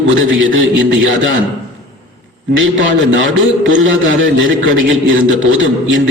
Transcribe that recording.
உதவியது இந்தியாதான். நேபாள நாடு பொருளாதார நெருக்கடியில் இருந்த போதும்.